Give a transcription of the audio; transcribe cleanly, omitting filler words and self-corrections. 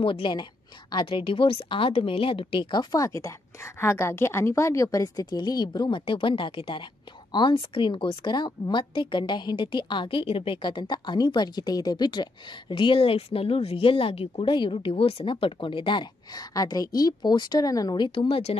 ಮೊದಲೇನೆ, ಆದರೆ ಡಿವೋರ್ಸ್ ಆದ ಮೇಲೆ ಅದು ಟೇಕ್ ಆಫ್ ಆಗಿದೆ. ಹಾಗಾಗಿ ಅನಿವಾರ್ಯ ಪರಿಸ್ಥಿತಿಯಲ್ಲಿ ಇಬ್ಬರು ಮತ್ತೆ ಒಂದಾಗಿದ್ದಾರೆ. ಆನ್ ಸ್ಕ್ರೀನ್ಗೋಸ್ಕರ ಮತ್ತೆ ಗಂಡ ಹೆಂಡತಿ ಆಗೇ ಇರಬೇಕಾದಂಥ ಅನಿವಾರ್ಯತೆ ಇದೆ ಬಿಟ್ಟರೆ ರಿಯಲ್ ಲೈಫ್ನಲ್ಲೂ ರಿಯಲ್ ಆಗಿಯೂ ಕೂಡ ಇವರು ಡಿವೋರ್ಸನ್ನು ಪಡ್ಕೊಂಡಿದ್ದಾರೆ. ಆದರೆ ಈ ಪೋಸ್ಟರನ್ನು ನೋಡಿ ತುಂಬ ಜನ.